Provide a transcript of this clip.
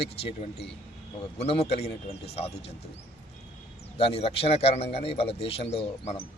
ఇచ్చేటువంటి ఒక గుణము కలిగినటువంటి సాధు జంతువు. దాని రక్షణ కారణంగానే ఇవాళ దేశంలో మనం.